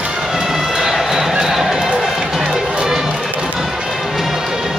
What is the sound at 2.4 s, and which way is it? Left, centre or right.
Run, centre.